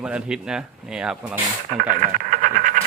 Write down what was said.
วันอาทิตย์นะนี่ครับกำลังช่างไก่มา